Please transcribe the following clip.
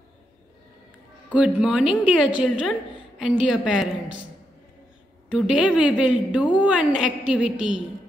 Good morning, dear children and dear parents. Today we will do an activity.